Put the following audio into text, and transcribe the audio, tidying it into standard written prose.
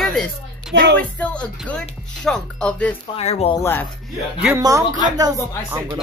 Hear this. There was still a good chunk of this Fireball left. Yeah, your mom comes down. I said, I'm gonna.